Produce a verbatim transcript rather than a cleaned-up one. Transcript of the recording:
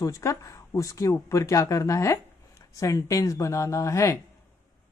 सोचकर उसके ऊपर क्या करना है? सेंटेंस बनाना है।